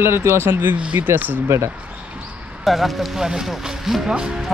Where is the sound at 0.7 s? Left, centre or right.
Right.